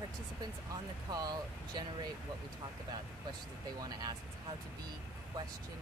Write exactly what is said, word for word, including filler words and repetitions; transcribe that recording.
Participants on the call generate what we talk about, the questions that they want to ask. It's how to be question.